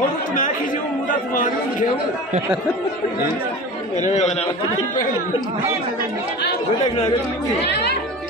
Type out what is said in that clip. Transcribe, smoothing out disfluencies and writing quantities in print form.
तो मैं खींची हूँ मुदा सामान भी लिखे हूँ। मेरे में बना।